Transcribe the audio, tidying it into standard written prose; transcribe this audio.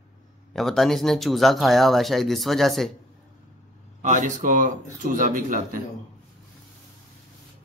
या पता नहीं इसने चूज़ा खाया हुआ है शायद इस वजह से। आज इसको चूज़ा भी खिलाते हैं।